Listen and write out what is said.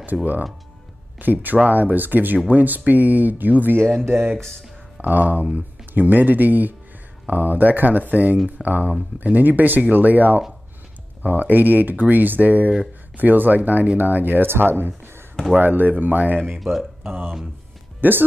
To keep dry, but it gives you wind speed, UV index, humidity, that kind of thing. And then you basically lay out 88 degrees there, feels like 99. Yeah, it's hot in where I live in Miami, but this is